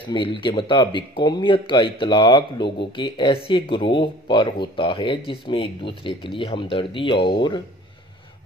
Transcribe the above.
मिल के मुताबिक कौमियत का इतलाक लोगों के ऐसे गिरोह पर होता है जिसमें एक दूसरे के लिए हमदर्दी और।